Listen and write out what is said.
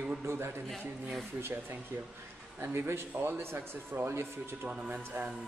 We would do that in the near future. Thank you. And we wish all the success for all your future tournaments and